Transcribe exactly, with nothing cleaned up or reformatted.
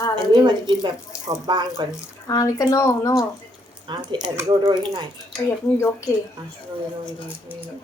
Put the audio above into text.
อันนี้มันจะกินแบบขอบบางก่อน อาริกาโน่โน่ อ่ะที่แอนโรยๆให้หน่อย ก็อย่าเพิ่งยกสิ อ่ะโรยโรยโรยโรย